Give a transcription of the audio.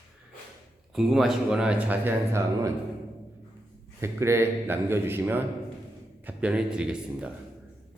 궁금하신 거나 자세한 사항은 댓글에 남겨주시면 답변해 드리겠습니다.